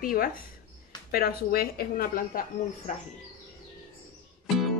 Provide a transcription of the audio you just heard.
Pero a su vez es una planta muy frágil.